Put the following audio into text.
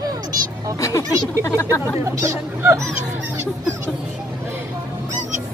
Okay.